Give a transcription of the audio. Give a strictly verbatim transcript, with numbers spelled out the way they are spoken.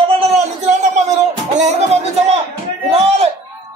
నుంచి రండమ్మా, మీరు వాళ్ళ వెనక పంపించమ్మా, రావాలి.